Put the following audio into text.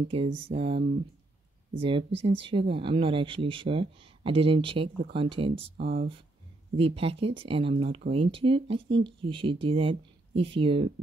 Is 0% sugar. I'm not actually sure. I didn't check the contents of the packet and I'm not going to. I think you should do that if you're